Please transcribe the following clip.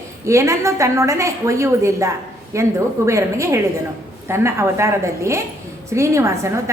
ಏನನ್ನೂ ತನ್ನೊಡನೆ ಒಯ್ಯುವುದಿಲ್ಲ ಎಂದು ಕುಬೇರನಿಗೆ ಹೇಳಿದನು. ತನ್ನ ಅವತಾರದಲ್ಲಿ ಶ್ರೀನಿವಾಸನು.